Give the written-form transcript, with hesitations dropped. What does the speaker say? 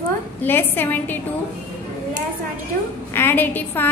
Less 72. Less 72. Add 85.